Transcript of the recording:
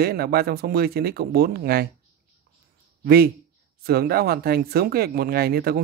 Là 360 trên x cộng 4 ngày. Vì xưởng đã hoàn thành sớm kế hoạch một ngày nên ta có.